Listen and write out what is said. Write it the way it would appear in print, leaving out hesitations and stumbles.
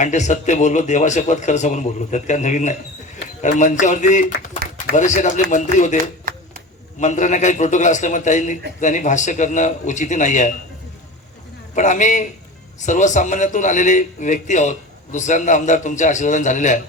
आणि ते सत्य बोललो, देवाशपथ खरं सांगून बोललो, त्यात काय नवीन नाही. कारण मंचावरती बरेचसे आपले मंत्री होते, मंत्र्यांना काही प्रोटोकॉल असल्यामुळे त्यांनी त्यांनी भाष्य करणं उचित नाही आहे. पण आम्ही सर्वसामान्यातून आलेले व्यक्ती आहोत. दुसऱ्यांदा आमदार तुमच्या आशीर्वादाने झालेले आहे.